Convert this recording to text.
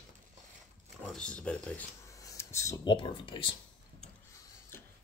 Oh, this is a better piece. This is a whopper of a piece.